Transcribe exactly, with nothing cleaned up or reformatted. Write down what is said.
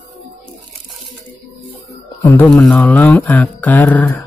untuk menolong akar.